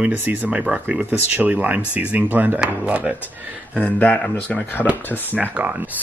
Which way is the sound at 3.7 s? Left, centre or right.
Left.